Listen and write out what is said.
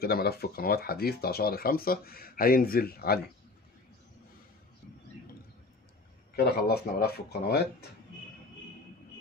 كده ملف القنوات حديث بتاع شهر 5 هينزل عليه. كده خلصنا ملف القنوات.